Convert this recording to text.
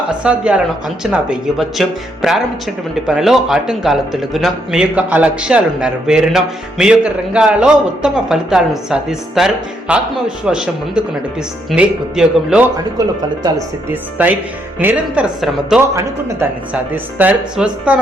అసాధ్యాలను అంచనా వేయవచ్చు. ప్రారంభించినటువంటి పనిలో ఆటంకాలు తొలగున. మీ యొక్క లక్ష్యాలు నెరవేరున. మీ యొక్క రంగాలలో ఉత్తమ ఫలితాలను సాధిస్తారు. ఆత్మవిశ్వాసం ముందుకు నడిపిస్తుంది. ఉద్యోగంలో అనుకూల ఫలితాలు సిద్ధిస్తాయి. నిరంతర శ్రమతో అనుకున్న దాన్ని సాధిస్తారు. స్వస్థాన.